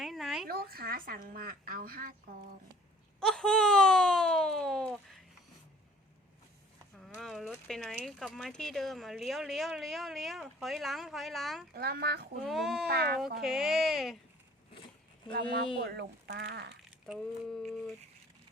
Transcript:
ไหน ลูกค้าสั่งมาเอา5กอง โอ้โห อ้าวรถไปไหนกลับมาที่เดิมอ่ะเลี้ยวเลี้ยวเลี้ยวเลี้ยวถอยหลังถอยหลัง เรามาขุดหลุมปลา โอเค เรามาขุดหลุมปลา ตูด